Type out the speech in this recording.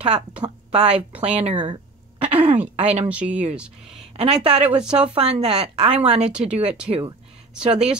Top 5 planner items you use. And I thought it was so fun that I wanted to do it too. So these